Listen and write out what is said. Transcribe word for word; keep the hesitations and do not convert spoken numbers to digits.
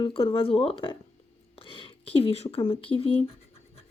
Tylko dwa złote. Kiwi, szukamy kiwi.